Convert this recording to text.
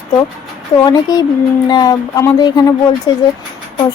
তো অনেকেই আমাদের এখানে বলছে যে।